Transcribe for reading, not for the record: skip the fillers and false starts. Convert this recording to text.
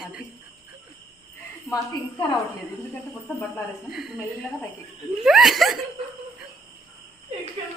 అది మాకు ఇంకా రావట్లేదు, ఎందుకంటే మొత్తం బట్టలు ఆరేసినాం. ఇప్పుడు మెల్లగా పైకి ఎక్కుతుంది.